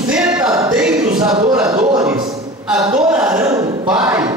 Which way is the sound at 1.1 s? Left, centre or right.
Centre.